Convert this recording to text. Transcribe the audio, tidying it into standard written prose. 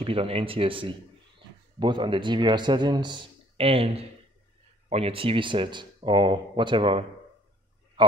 Keep it on NTSC, both on the DVR settings and on your TV set or whatever.